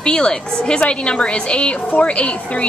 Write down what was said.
Felix, his ID number is A483.